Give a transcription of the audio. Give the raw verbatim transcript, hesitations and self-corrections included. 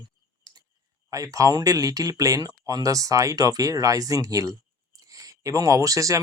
I found a little plain on the side of a rising hill. এবং অবশেষে আমি।